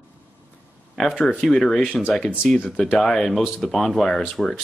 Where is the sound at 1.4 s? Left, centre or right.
Centre.